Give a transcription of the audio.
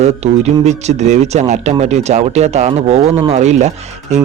തുരുമ്പിച്ച് ദ്രവിച്ച് അങ്ങ് അറ്റം പറ്റി ചവിട്ടിയാൽ താന്ന് പോകുമെന്നൊന്നും അറിയില്ല.